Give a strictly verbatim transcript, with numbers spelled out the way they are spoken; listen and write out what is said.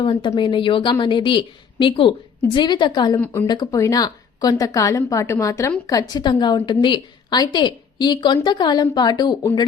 వంతమైన యోగం అనేది మీకు జీవితకాలం ఉండకపోయినా కొంతకాలం పాటు మాత్రం ఖచ్చితంగా ఉంటుంది. అయితే ఈ కొంతకాలం పాటు ఉండడం.